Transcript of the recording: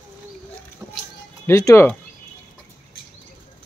ଲିଷ୍ଟୁ।